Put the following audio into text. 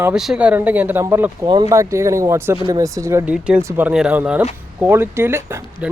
ആവശ്യക്കാരുണ്ടെങ്കിൽ എന്റെ നമ്പറിൽ കോൺടാക്ട് ചെയ്യുക, അല്ലെങ്കിൽ വാട്സാപ്പിൽ മെസ്സേജുകൾ ഡീറ്റെയിൽസ് പറഞ്ഞു തരാവുന്നതാണ്. ക്വാളിറ്റിയിൽ.